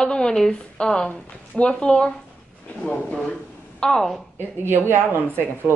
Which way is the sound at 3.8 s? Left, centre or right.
Centre.